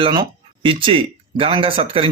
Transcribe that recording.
ఇచ్చి ఘనంగా సత్కరించారు.